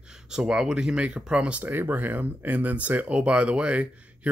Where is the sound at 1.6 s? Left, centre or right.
Right.